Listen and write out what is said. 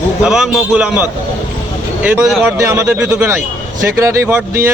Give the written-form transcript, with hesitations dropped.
এবং মকবুল আহমদ। এই ভোট নিয়ে আমাদের বিতর্ক নাই, সেক্রেটারি ভোট নিয়ে।